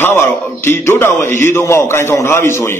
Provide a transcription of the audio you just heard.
ထားပါတော့ ဒီဒုတာဝန်အရေးသုံးပါးကိုကင်ဆောင်ထားပြီဆိုရင်။